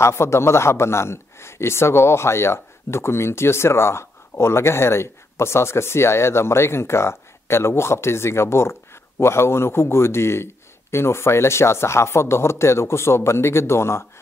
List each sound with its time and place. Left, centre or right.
0.0 s a man's voice: left